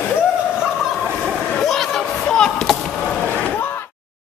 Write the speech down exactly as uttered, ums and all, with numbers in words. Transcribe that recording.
What the fuck?